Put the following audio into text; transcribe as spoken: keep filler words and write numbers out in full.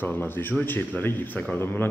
Solinadi shu chetlari gipsokarton bilan.